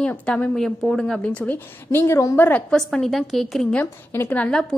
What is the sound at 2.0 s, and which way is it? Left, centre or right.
Speech, left.